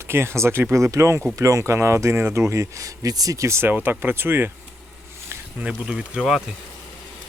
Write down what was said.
Закріпили пленку, пленка на один і на другий відсік, і все. Отак працює. Не буду відкривати.